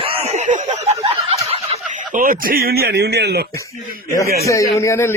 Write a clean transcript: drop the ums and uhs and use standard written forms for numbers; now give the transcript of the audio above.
ও হচ্ছে ইউনিয়ন লোক। ইউনিয়নের।